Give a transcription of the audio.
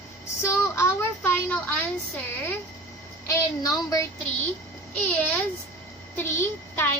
So, our final answer in number 3 is 3 times